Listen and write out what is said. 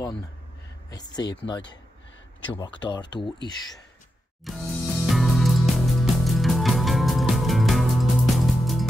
Van egy szép nagy csomagtartó is.